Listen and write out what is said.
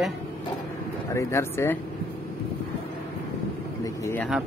और इधर से देखिए यहाँ।